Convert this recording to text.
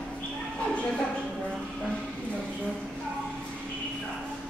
Dobrze, dobrze, dobrze.